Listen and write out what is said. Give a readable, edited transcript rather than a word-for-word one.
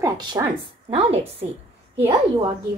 Fractions. Now let's see. Here you are given.